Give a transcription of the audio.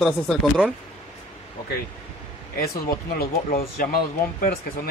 Atrás está el control. Ok. Esos botones, los llamados bumpers, que son